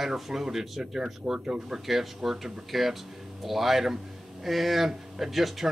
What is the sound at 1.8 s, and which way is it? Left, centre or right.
Speech, centre.